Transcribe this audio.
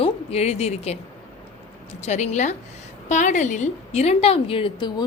எழுதியிருக்கேன். சரிங்களா? பாடலில் இரண்டாம் எழுத்து.